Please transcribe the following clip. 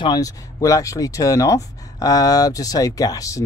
Times will actually turn off to save gas.